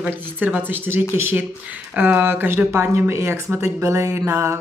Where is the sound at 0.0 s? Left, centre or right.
Right.